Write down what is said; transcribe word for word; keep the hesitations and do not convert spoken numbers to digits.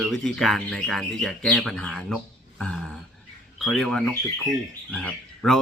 วิธีการในการที่จะแก้ปัญหานกอ่า เขาเรียกว่านกติดคู่นะครับเรา